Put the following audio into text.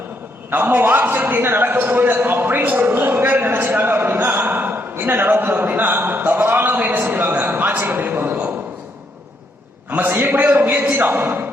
நம்ம வாக்கு சக்தி என்ன நடக்க போகுது அப்படின்னு ஒரு 100 பேர் நினைச்சிட்டாங்க அப்படின்னா என்ன நடக்குது அப்படின்னா, தவறானவங்க என்ன செய்வாங்க, ஆட்சி கட்டிலுக்கு வந்துருவாங்க. நம்ம செய்யக்கூடிய ஒரு முயற்சி தான்.